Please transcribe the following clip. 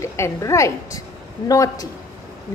And write. Naughty.